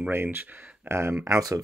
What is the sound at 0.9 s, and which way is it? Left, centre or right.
Speech, right.